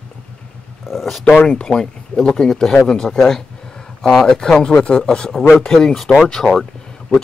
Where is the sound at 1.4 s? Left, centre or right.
Left.